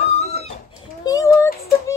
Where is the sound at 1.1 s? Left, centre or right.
Centre.